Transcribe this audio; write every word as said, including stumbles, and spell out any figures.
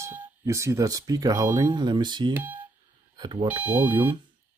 You see that speaker howling. Let me see at what volume.